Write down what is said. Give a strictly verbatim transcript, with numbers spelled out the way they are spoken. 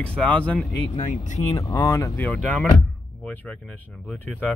six thousand eight nineteen on the odometer. Voice recognition and Bluetooth.